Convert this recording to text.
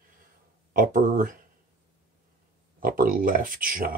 Upper left.